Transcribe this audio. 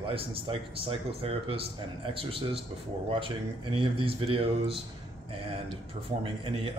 Licensed psychotherapist and an exorcist before watching any of these videos and performing any